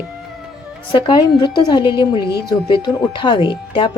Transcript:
सकाळी मृत झालेली मुलगी झोपेतून उठावे त्या.